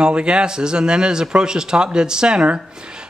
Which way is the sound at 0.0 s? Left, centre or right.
Right.